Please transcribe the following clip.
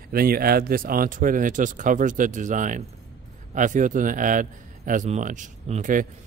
And then you add this onto it and it just covers the design. I feel it doesn't add as much, okay?